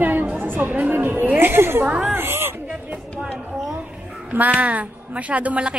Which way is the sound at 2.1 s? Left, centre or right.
Right.